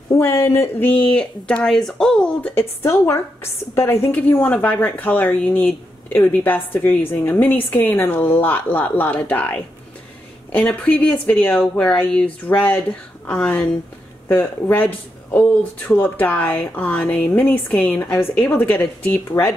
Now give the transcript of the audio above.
When the dye is old, it still works, but I think if you want a vibrant color, it would be best if you're using a mini skein and a lot, lot, lot of dye. In a previous video where I used red on the red old tulip dye on a mini skein, I was able to get a deep red